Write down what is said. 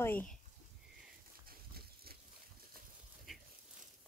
ย